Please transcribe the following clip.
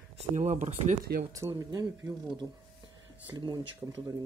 Сняла браслет. Я вот целыми днями пью воду с лимончиком туда.